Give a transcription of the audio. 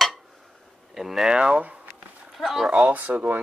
And now we're also going